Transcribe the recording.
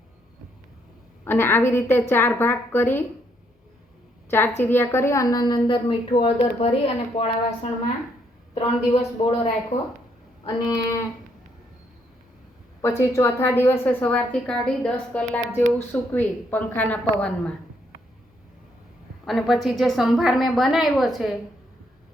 અને આવી રીતે ચાર ભાગ કરી, ચાર ચીરિયા કરી અને અંદર મીઠું હળદર ભરી અને પોળા વાસણમાં 3 દિવસ બોળો રાખ્યો. અને પછી ચોથા દિવસે સવારથી કાઢી 10 કલાક જેવું સૂકવી પંખાના પવનમાં. અને પછી જે સંભાર મેં બનાવ્યો છે.